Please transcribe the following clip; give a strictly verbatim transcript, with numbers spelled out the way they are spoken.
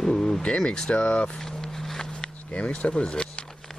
Ooh, gaming stuff. Gaming stuff? What is this?